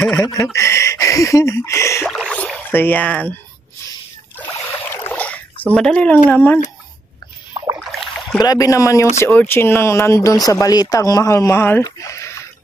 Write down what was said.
So, yan. So, madali lang naman. Grabe naman yung si urchin nang nandun sa balita, ang mahal-mahal.